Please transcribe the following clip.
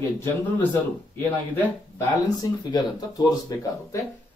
General reserve ಏನಾಗಿದೆ? Balancing figure ಅಂತ ತೋರಿಸಬೇಕಾಗುತ್ತೆ.